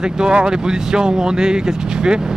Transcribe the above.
Trajectoire, les positions où on est, qu'est-ce que tu fais.